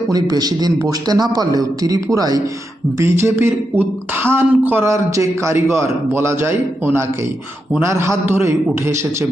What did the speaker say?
উনি বেশি দিন বসতে না পারলেও ত্রিপুরায় বিজেপির উত্থান করার যে কারিগর বলা যায় ওনাকেই। ওনার হাত ধরেই উঠে এসেছে।